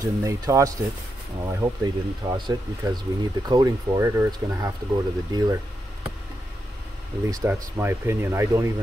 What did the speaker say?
And they tossed it. Well, I hope they didn't toss it because we need the coating for it, or it's going to have to go to the dealer. At least that's my opinion. I don't even